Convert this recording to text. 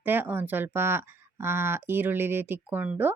ಒಂದು ಸ್ವಲ್ಪ ಈರುಳ್ಳಿ ತಿಕ್ಕೊಂಡು.